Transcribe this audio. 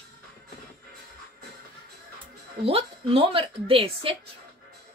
Лот номер 10.